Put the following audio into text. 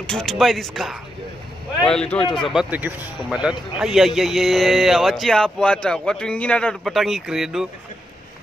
To buy this car? Well, it was a birthday gift from my dad. Ayayayaya, wachia hapo, hata watu wengine hata tupatangi credo.